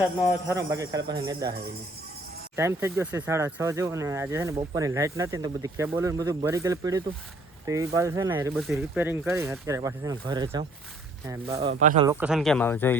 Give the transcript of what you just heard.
વરસાદમાં આવે સારું, બાકી કાલે પાછું નેદા આવે નહીં. ટાઈમ થઈ ગયો છે 6:30 જેવો અને આજે છે ને બપોરની લાઇટ નથી ને તો બધી કેબલ ને બધું બરી ગયેલું પડ્યું હતું, તો એ બાજુ છે ને એ બધું રિપેરિંગ કરીને અત્યારે પાછું છે ને ઘરે જાઉં. પાછા લોકેશન કેમ આવે જોઈ.